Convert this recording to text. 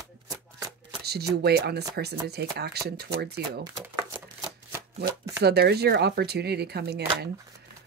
Should you wait on this person to take action towards you? So there's your opportunity coming in.